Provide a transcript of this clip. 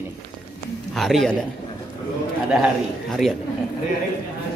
Hari ada. Ada hari. Hari ada.